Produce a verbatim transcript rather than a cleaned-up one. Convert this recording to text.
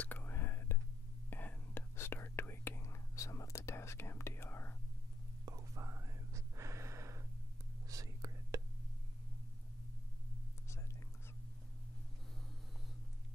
Let's go ahead and start tweaking some of the Tascam D R oh five's secret settings.